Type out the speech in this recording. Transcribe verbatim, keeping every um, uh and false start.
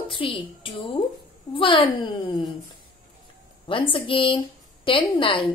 Three, two, one. Once again, ten, nine.